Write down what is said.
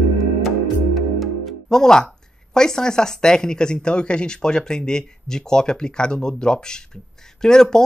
Vamos lá. Quais são essas técnicas, então, e o que a gente pode aprender de copy aplicado no dropshipping? Primeiro ponto.